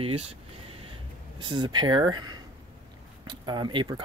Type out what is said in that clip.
This is a pear, apricot.